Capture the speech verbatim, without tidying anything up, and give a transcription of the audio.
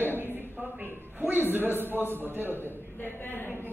Who is responsible? Tell them. The parent.